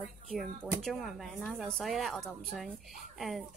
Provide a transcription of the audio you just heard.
原本中文名啦，就所以咧我就唔想。